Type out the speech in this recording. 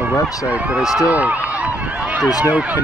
The website, but I still, there's no